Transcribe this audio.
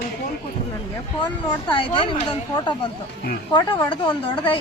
Phone ಕೊಟ್ಟರು ನನಗೆ. Phone ನೋಡ್ತಾ ಇದ್ದೆ, ನಿಮ್ದೊಂದು ಫೋಟೋ ಬಂತು. ಫೋಟೋ ಹೊಡೆದು ಒಂದು ಹೊಡೆದೆ.